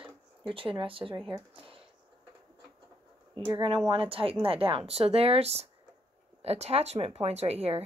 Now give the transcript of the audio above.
Your chinrest is right here. You're going to want to tighten that down. So there's attachment points right here.